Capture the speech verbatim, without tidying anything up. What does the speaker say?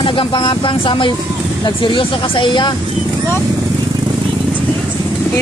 Nagampang-ampang sa may nagseryoso ka sa iya.